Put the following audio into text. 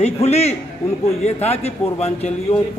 नहीं खुली। उनको ये था कि पूर्वांचलियों।